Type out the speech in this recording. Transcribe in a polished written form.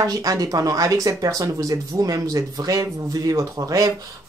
Indépendant. Avec cette personne, vous êtes vous-même, vous êtes vrai, vous vivez votre rêve.